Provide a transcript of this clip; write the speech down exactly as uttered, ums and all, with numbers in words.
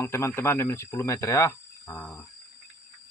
Teman-teman, memang sepuluh meter ya. Nah.